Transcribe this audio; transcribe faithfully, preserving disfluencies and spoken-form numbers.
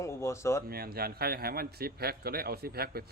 อุโบสถ แม่นอาจารย์ไข่ให้มันสิบแพ็คก็เลยเอาสิบแพ็คไป